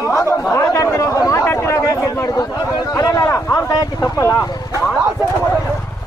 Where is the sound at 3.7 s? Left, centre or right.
Left.